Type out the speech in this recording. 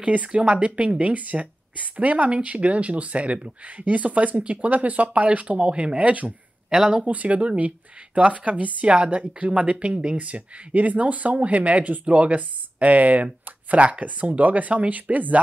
Porque eles criam uma dependência extremamente grande no cérebro. E isso faz com que quando a pessoa para de tomar o remédio, ela não consiga dormir. Então ela fica viciada e cria uma dependência. E eles não são remédios, drogas fracas, são drogas realmente pesadas.